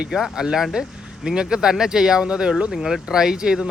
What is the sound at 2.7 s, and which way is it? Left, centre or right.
Speech, centre.